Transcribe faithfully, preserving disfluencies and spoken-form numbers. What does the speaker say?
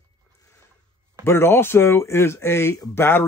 But it also is a battery.